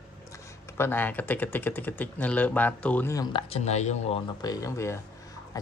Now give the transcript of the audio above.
ប៉ុន្តែអាកតិកតិកតិកតិនៅលើបាទូនេះខ្ញុំដាក់ចំណីហ្នឹងបងដល់ពេលអញ្ចឹងវា។